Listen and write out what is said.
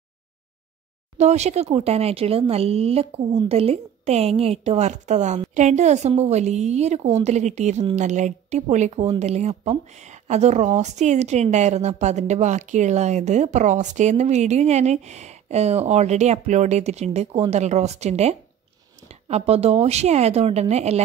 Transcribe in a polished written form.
ദോശയ്ക്ക് കൂട്ടാനായിട്ടുള്ളത് നല്ല കൂന്തൽ തേങ്ങയിട്ട് വറുത്തതാണ്. 2 ദിവസം മുമ്പ് വലിയൊരു കൂന്തൽ കിട്ടിയിരുന്നു, നല്ല അടിപൊളി കൂന്തൽ. അപ്പം അത് റോസ്റ്റ് ചെയ്തിട്ടുണ്ടായിരുന്നു. അപ്പം അതിന്റെ ബാക്കിയുള്ള ഇത് അപ്പോൾ റോസ്റ്റ് ചെയ്യുന്ന വീഡിയോ ഞാൻ ഓൾറെഡി അപ്ലോഡ് ചെയ്തിട്ടുണ്ട് കൂന്തൽ റോസ്റ്റിന്റെ. അപ്പോൾ ദോശ ആയതുകൊണ്ട് തന്നെ എല്ലാ